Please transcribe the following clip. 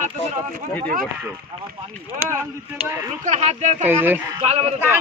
এই যে।